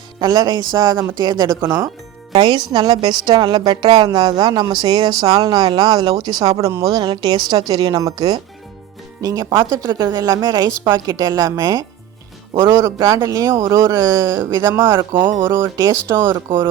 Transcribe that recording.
நல்ல ரைஸாக நம்ம தேர்ந்தெடுக்கணும். ரைஸ் நல்லா பெஸ்ட்டாக நல்லா பெட்டராக இருந்தால் தான் நம்ம செய்கிற சால்னா எல்லாம் அதில் ஊற்றி சாப்பிடும்போது நல்லா டேஸ்ட்டாக தெரியும் நமக்கு. நீங்கள் பார்த்துட்ருக்கிறது எல்லாமே ரைஸ் பாக்கெட். எல்லாமே ஒரு ஒரு பிராண்டுலேயும் ஒரு ஒரு விதமாக இருக்கும், ஒரு ஒரு டேஸ்ட்டும் இருக்கும். ஒரு